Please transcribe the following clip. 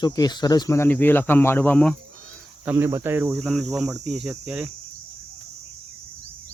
તો કે સરસ મજાની વેલ આખા માળવામાં તમને બતાવી રહ્યું છું, તમને જોવા મળતી હશે અત્યારે.